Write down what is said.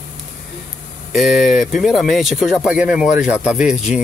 Primeiramente, aqui eu já apaguei a memória já, tá verdinho.